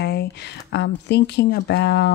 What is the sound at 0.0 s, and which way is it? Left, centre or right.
Speech, left.